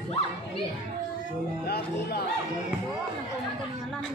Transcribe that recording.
Bola.